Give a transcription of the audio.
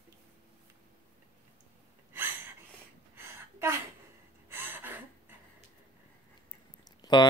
Got.